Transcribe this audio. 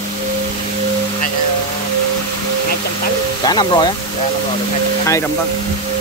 200 tấn. Cả năm rồi á? Dạ, năm rồi được 200 tấn. 200 tấn.